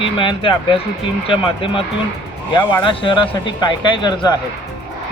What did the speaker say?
Team आहे आणि त्या अभ्यासू टीमच्या माध्यमातून या वाडा शहरासाठी काय काय गरजा आहेत.